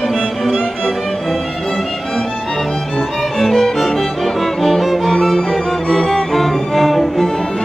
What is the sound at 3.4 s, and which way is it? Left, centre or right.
Music, centre.